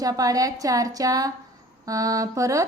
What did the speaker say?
पाड्यात चारच्या परत.